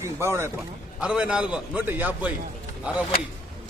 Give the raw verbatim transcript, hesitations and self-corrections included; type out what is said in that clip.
బాగున్నాయప్ప. అరవై నాలుగు, నూట యాభై, అరవై.